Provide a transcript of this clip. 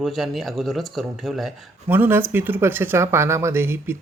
पूर्वजांनी अगोदरच करून ठेवला आहे. म्हणूनच पितृपक्षाच्या पानामध्ये ही.